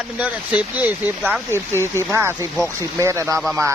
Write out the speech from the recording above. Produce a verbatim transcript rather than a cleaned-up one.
สิบยี่สิบสามสิบสี่สิบห้าสิบหกสิบเมตรอะเนาะประมาณ